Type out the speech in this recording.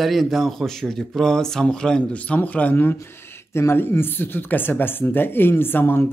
Yenidən xoş gördük. Bura Samux rayonudur. Samux rayonunun deməli İnstitut qəsəbəsində eyni zamanda.